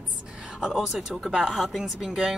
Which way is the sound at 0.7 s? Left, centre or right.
Centre.